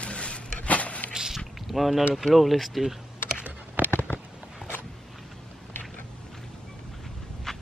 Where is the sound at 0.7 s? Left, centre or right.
Left.